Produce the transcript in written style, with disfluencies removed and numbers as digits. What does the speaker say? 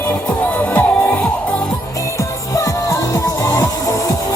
품에 꼭 안기고 싶어.